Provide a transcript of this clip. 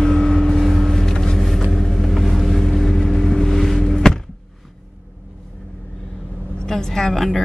This does have under